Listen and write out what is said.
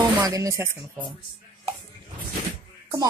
Oh my goodness, that's gonna fall. Come on.